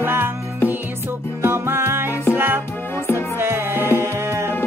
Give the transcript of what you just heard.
ลังมีซุปหน่อไม้ ลาบหมูแซ่บๆ